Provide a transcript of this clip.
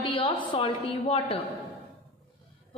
Of salty water.